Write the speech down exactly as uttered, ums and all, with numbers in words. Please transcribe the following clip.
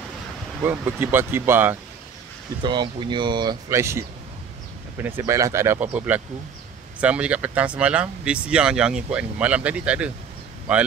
Apa, berkibar-kibar kita orang punya fly sheet. Tapi nasib baiklah tak ada apa-apa berlaku. Sama juga petang semalam, di siang je angin kuat ni. Malam tadi tak ada. Malam.